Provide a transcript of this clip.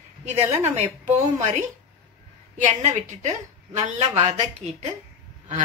இதெல்லாம் நம்ம எப்போவும் மாதிரி எண்ணெய் விட்டுட்டு நல்லா வதக்கிட்டு.